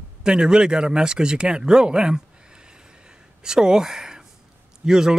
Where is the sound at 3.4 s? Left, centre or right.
Centre.